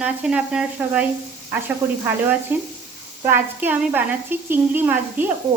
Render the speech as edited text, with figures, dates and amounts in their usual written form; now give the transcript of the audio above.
আছেন আপনারা সবাই? আশা করি ভালো আছেন। তো আজকে আমি বানাচ্ছি চিংড়ি মাছ দিয়ে।